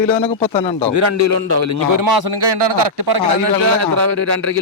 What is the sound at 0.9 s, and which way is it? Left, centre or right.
Speech, right.